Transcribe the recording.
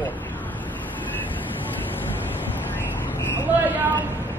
I love y'all.